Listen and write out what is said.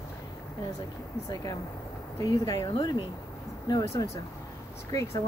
And I was like, he's like, are you the guy who unloaded me? No, it's so-and-so. It's great, because I